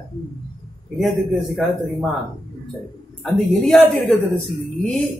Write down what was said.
எலியா தீர்க்கதரிசி கதை தெரியுமா? சரி, அந்த எலியா தீர்க்கதரிசி.